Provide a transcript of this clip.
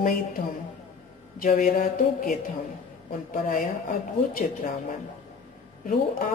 थम जवेरातों के थम, उन पर आया अद्भुत चित्रामन। रूह।